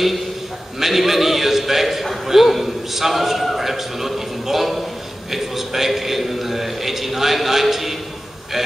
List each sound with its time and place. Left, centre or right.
0.7 s a man's voice: centre